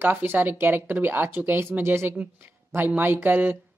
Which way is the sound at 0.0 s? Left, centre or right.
Right.